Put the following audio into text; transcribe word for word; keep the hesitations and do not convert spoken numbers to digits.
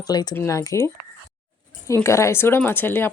ఆకలి అవుతుంది నాకు. ఇంకా రైస్ కూడా మా చెల్లి.